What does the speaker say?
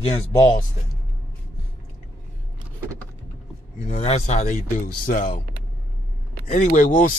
Against Boston. You know, that's how they do. So, anyway, we'll